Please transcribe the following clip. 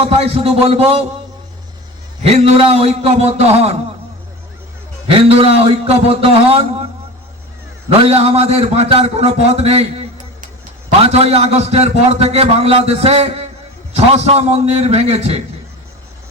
কথাই শুধু বলবো, হিন্দুরা ঐক্যবদ্ধ হন, হিন্দুরা ঐক্যবদ্ধ হন, নইলে আমাদের বাঁচার কোনো পথ নেই। 5ই আগস্টের পর থেকে বাংলাদেশে 600 মন্দির ভেঙেছে।